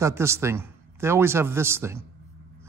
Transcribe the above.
Got this thing. They always have this thing.